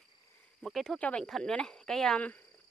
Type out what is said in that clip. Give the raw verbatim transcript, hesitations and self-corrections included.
Một cây thuốc cho bệnh thận nữa này, cây um,